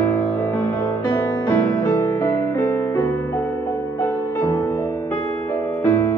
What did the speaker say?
(no speech)